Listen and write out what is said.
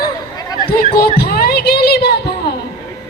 তুই কোথায় গেলি বাবা?